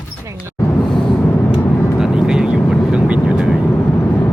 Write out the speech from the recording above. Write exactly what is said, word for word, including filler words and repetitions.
อย่างนี้ ตอนนี้ก็ยังอยู่บนเครื่องบินอยู่เลย